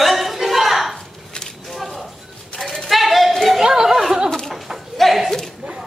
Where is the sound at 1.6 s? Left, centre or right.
Centre.